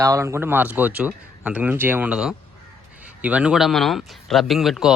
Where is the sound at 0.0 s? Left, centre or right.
Centre.